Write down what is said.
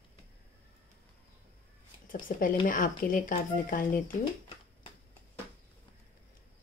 सबसे पहले मैं आपके लिए कार्ड निकाल लेती हूँ।